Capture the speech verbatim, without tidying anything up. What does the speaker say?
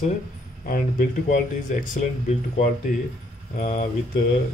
And build quality is excellent build quality uh, with uh,